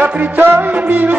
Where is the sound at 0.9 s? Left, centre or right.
Right.